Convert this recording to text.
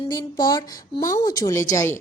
দিন পর মাও চলে যায়।